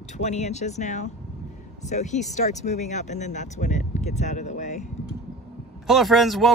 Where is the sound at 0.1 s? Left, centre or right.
Left.